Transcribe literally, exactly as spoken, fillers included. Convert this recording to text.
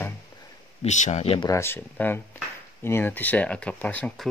Bisa ya berhasil. Dan ini nanti saya akan pasang ke.